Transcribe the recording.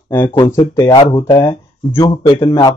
Concept तैयार होता है, जो पैटर्न में आप।